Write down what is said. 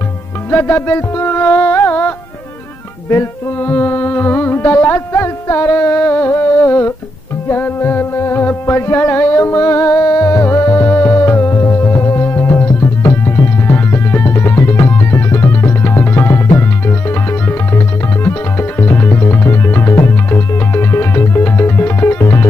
زه د بېلتون د لاسه سره جانانه په ژړا یمه.